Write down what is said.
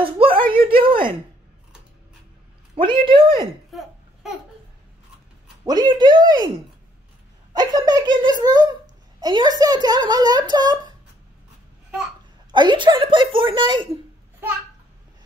What are you doing? What are you doing? What are you doing? I come back in this room and you're sat down at my laptop? Are you trying to play Fortnite?